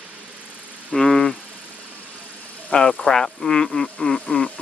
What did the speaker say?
Oh crap.